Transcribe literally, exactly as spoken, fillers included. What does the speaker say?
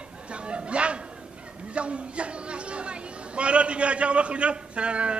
Jangan yang, yang yang. Mana tinggal aja waktunya.